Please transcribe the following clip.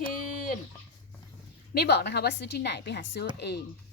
ชื่น ไม่บอกนะคะว่าซื้อที่ไหนไปหาซื้อเอง